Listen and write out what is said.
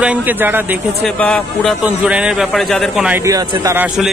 জুরাইনকে যারা দেখেছে বা পুরাতন জুরাইনের ব্যাপারে যাদের কোনো আইডিয়া আছে তারা আসলে